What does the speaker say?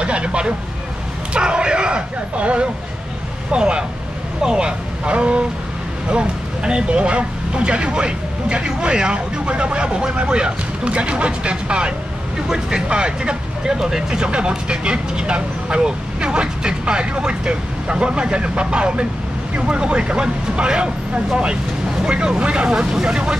这200了，百五了啦，百五了，百五啊，百五啊，啊好，啊讲，按呢无我讲，拄则你买，拄则你买啊，你买到尾啊无买莫买啊，拄则你买一袋100，你买一袋100，这个大袋这上盖无一袋加一斤重，系无？你买一袋100，你阁买一袋，仝款卖起200百免，你买阁买，仝款100了，咱讲来，买阁有买到无，拄则你买。